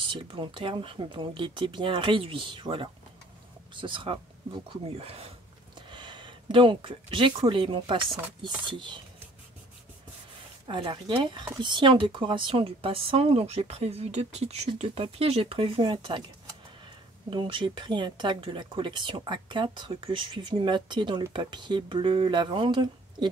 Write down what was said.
C'est le bon terme, mais bon, il était bien réduit, voilà. Ce sera beaucoup mieux. Donc, j'ai collé mon passant ici à l'arrière. Ici, en décoration du passant, donc j'ai prévu deux petites chutes de papier, j'ai prévu un tag. Donc j'ai pris un tag de la collection A4 que je suis venue mater dans le papier bleu lavande. Et